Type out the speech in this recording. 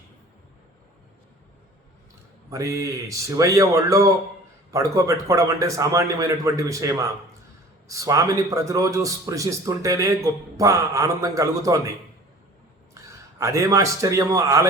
మరి శివయ్య ఒళ్ళో పడుకోబెట్టుకోవడం అంటే సామాన్యమైనటువంటి విషయమా? స్వామిని ప్రతిరోజు స్పృశిస్తుంటేనే గొప్ప ఆనందం కలుగుతోంది. అదేం ఆశ్చర్యమో, ఆలయ.